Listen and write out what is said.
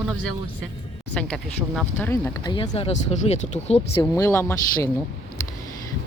Воно взялося. Санька пішов на авторинок, а я зараз хожу, я тут у хлопців мила машину.